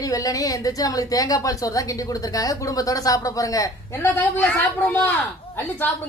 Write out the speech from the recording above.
வெள்ளனையும் எந்திரிச்சு நம்மளுக்கு தேங்காய் பால் சோறு தான் கிண்டி கொடுத்துருக்காங்க. குடும்பத்தோட சாப்பிட போறோங்க. என்ன தகப்பிள்ள சாப்பிடுமா? அள்ளி சாப்பிடுங்க.